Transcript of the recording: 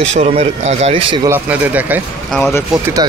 শোরুমের গাড়ি সেগুলো আপনাদের দেখাই। আমাদের প্রতিটা।